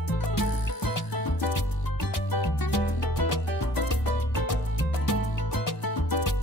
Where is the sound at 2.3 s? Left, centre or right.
Left.